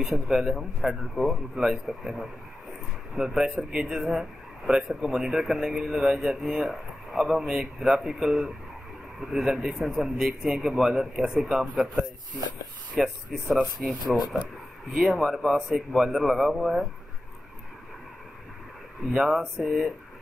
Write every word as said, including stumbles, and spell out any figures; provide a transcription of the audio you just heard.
पहले हम हेडर को यूटिलाइज करते हैं। तो प्रेशर गेजेस हैं, प्रेशर को मॉनिटर करने के लिए लगाई जाती हैं। अब हम एक ग्राफिकल रिप्रेजेंटेशन से हम देखते हैं कि बॉयलर कैसे काम करता है, इसकी कैस किस तरह स्टीम फ्लो होता है। ये हमारे पास एक बॉयलर लगा हुआ है, यहाँ से।